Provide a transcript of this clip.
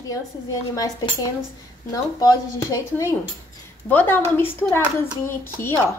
Crianças e animais pequenos não pode de jeito nenhum. Vou dar uma misturadazinha aqui, ó.